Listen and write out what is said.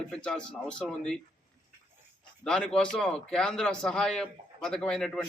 కల్పించాల్సిన అవసరం ఉంది. దానికోసం కేంద్ర సహాయ పథకమైనటువంటి